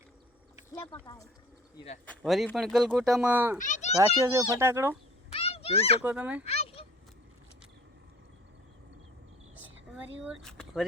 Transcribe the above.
વરી પણ ગલગોટામાં રાખ્યો છે ફટાકડો, જોઈ શકો તમે. વરી.